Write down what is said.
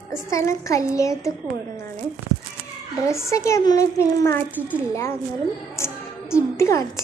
സ്ഥലം കല്യാണത്തിൽ പോകുന്നതാണ്. ഡ്രസ്സൊക്കെ നമ്മൾ പിന്നെ മാറ്റിയിട്ടില്ല, എന്നാലും ഇത് കാണിച്ചു.